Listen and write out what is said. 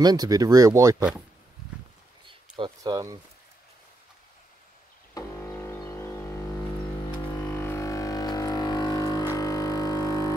Meant to be the rear wiper, but.